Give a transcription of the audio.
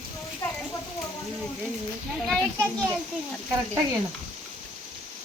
ಕರೆಕ್ಟಾಗಿ ಹೇಳು.